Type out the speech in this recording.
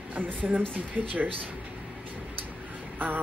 I'm gonna send them some pictures.